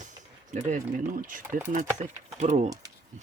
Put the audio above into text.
Redmi Note 14 Pro.